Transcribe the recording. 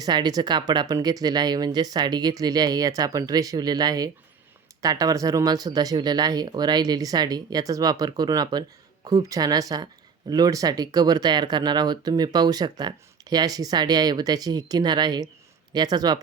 साडीचं कापड आपण घेतलेलं आहे, म्हणजे साडी घेतलेली आहे, याचा आपण ड्रेस शिवलेला आहे. ताटावरचा रुमालसुद्धा शिवलेला आहे व राहिलेली साडी याचाच वापर करून आपण खूप छान असा लोडसाठी कवर तयार करणार आहोत. तुम्ही पाहू शकता, ही अशी साडी आहे व त्याची ही किनार आहे, याचाच वापर.